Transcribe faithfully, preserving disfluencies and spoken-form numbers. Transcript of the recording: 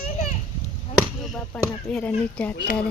બાપાના પહેરા નીચે અત્યારે.